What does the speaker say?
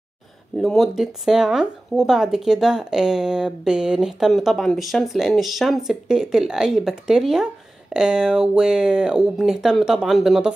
لمدة ساعة. وبعد كده بنهتم طبعا بالشمس، لأن الشمس بتقتل اي بكتيريا، وبنهتم طبعا بنظافة.